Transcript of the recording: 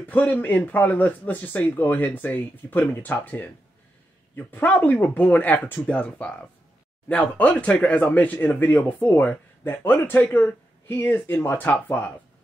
Put him in probably, let's just say, go ahead and say, if you put him in your top 10, you probably were born after 2005. Now, The Undertaker, as I mentioned in a video before, that Undertaker, he is in my top 5.